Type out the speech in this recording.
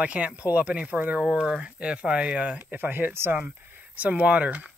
I can't pull up any further, or if I hit some water.